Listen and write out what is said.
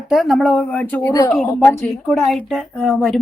നമ്മൾ ചോറൊക്കെ ഇടുമ്പം ലിക്വിഡായിട്ട് വരും.